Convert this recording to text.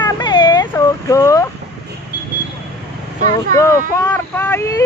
Rame, Sogo. Sogo 4 point.